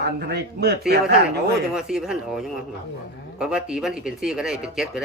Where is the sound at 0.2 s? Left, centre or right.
Right.